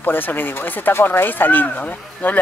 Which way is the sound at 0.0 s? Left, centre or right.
Left.